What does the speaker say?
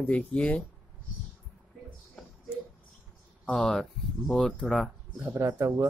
देखिए, और मोर थोड़ा घबराता हुआ।